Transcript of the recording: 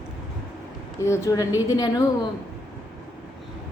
ఇది చూడండి, ఇది నేను.